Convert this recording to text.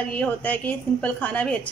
ये होता है कि सिंपल खाना भी अच्छा।